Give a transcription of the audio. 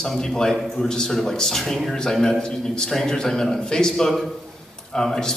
Some people who were just sort of like strangers I met, strangers I met on Facebook. I just